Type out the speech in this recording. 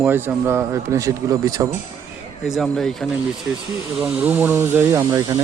Wise আমরা এই plane শিটগুলো বিছাবো। এই যে আমরা এইখানে বিছিয়েছি এবং রুম অনুযায়ী আমরা এখানে।